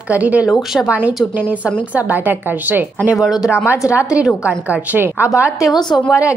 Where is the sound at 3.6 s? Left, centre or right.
Left.